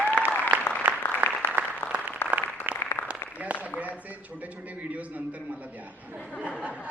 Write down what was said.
या सगळ्याचे छोटे छोटे व्हिडिओज नंतर मला द्या.